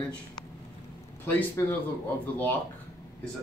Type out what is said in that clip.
Placement of the lock is